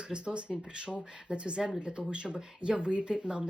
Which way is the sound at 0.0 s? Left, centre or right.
Right.